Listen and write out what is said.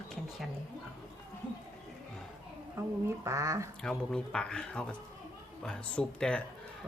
แข็งๆ เฮาบ่มีปลา เฮาบ่มีปลาเฮาก็ซุปแต่